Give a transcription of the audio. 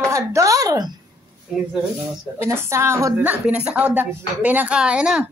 Trabahador! Pinasahod na, pinasahod na, pinakain na.